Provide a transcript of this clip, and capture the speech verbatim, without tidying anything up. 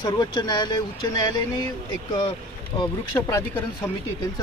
सर्वोच्च न्यायालय, उच्च न्यायालयाने एक अ, वृक्ष प्राधिकरण समिती त्यांचं.